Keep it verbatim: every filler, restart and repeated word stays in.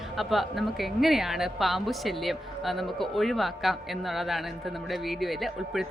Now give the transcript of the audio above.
അപ്പോൾ നമുക്ക് എങ്ങനെയാണ് പാമ്പു ശല്യം ആ, നമുക്ക് ഒഴിവാക്കാം എന്നുള്ളതാണ് ഇന്നത്തെ നമ്മുടെ വീഡിയോയിൽ ഉൾപ്പെടുത്തി.